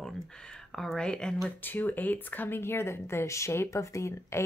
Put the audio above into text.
All right, and with 2 eights coming here, the shape of the